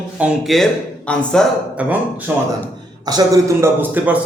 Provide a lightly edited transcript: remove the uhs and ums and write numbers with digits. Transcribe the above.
অঙ্কের আনসার এবং সমাধান। আশা করি তোমরা বুঝতে পারছো।